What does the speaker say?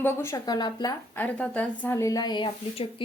बघू शकाल आपला अर्धा तास झालेला आहे, आपली चक्की.